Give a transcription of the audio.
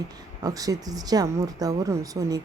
अक्षय्य तृतीयेच्या मुहूर्तावरून सोने.